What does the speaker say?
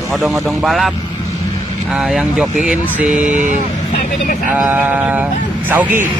Odong-odong balap yang jokiin si Sauki.